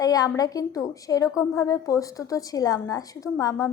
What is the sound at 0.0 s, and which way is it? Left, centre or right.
A woman's voice, centre.